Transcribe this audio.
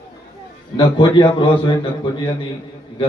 નખોડિયા Ross હોય, નખોડિયાની.